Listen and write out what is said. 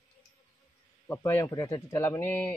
Lebah yang berada di dalam ini